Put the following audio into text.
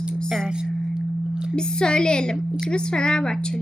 Evet. Biz söyleyelim. İkimiz Fenerbahçeli.